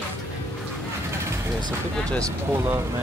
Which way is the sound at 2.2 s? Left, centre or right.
Right.